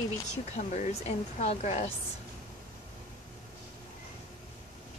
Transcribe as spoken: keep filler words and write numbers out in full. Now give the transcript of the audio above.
Baby cucumbers in progress.